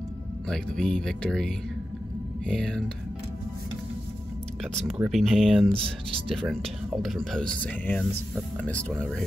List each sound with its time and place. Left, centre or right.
0.5 s speech: centre
4.8 s speech: centre
5.9 s speech: centre
6.3 s speech: centre